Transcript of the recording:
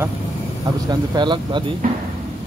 Habis ganti velg tadi.